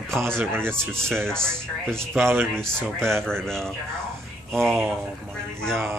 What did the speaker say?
Pause it when it gets to his face. It's bothering me so bad right now. Oh my god.